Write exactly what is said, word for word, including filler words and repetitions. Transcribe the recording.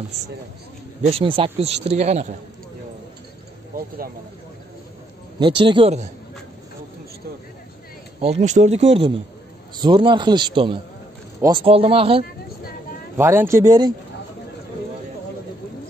Besh ming sakkiz yuz shtriga qanaqa? Yo'q. Oltidan mana. Nechini ko'rdi? Oltmish to'rt. Oltmish to'rtni ko'rdimi? Zo'r narx qilishibdimi? Oz qoldimi axir? Variantga bering.